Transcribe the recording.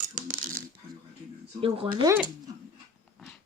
요거를.